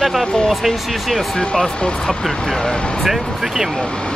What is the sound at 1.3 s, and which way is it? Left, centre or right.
Speech, centre.